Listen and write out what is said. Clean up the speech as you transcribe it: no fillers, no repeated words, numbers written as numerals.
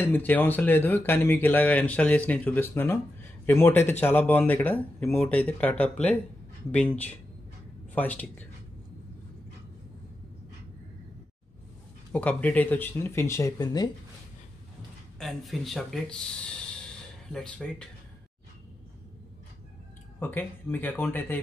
మీరు చేయవసరం లేదు, కానీ మీకు ఇలాగ ఇన్స్టాల్ చేసి నేను చూపిస్తున్నాను. రిమోట్ అయితే చాలా బాగుంది. ఇక్కడ రిమోట్ అయితే Tata play binge fire stick. ఒక అప్డేట్ అయితే వచ్చింది, ఫినిష్ అయిపోయింది. And finish updates, let's wait. Okay, మీకు అకౌంట్ అయితే.